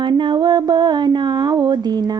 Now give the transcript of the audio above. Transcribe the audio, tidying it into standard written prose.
માનવ બનાવો. દીના.